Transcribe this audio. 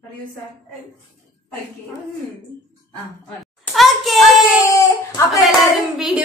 അപ്പൊ എല്ലാവരും വീഡിയോ.